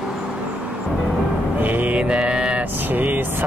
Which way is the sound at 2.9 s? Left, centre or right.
Right.